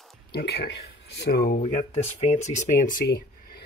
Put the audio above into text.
Okay, so we got this fancy spancy.